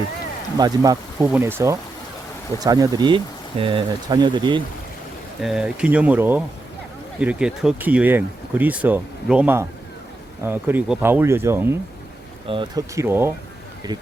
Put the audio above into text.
마지막 부분에서 또 자녀들이 기념으로 이렇게 터키 여행, 그리스, 로마, 그리고 바울 여정, 터키로.